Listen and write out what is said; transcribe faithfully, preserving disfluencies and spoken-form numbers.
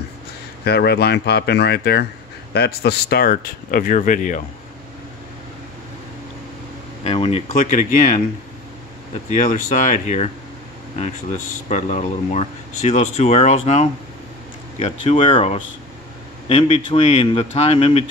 That red line pop in right there? That's the start of your video. And when you click it again at the other side here, actually this spread it out a little more. See those two arrows now? You got two arrows. In between, the time in between.